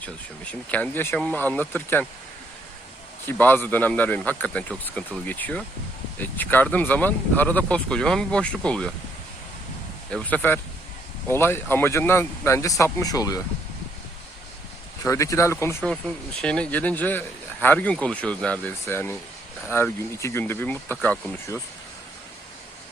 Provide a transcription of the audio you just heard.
Çalışıyorum. Şimdi kendi yaşamımı anlatırken ki bazı dönemler benim hakikaten çok sıkıntılı geçiyor. Çıkardığım zaman arada koskocaman bir boşluk oluyor. Bu sefer olay amacından bence sapmış oluyor. Köydekilerle konuşmuyor musun şeyine gelince her gün konuşuyoruz neredeyse. Yani her gün, iki günde bir mutlaka konuşuyoruz.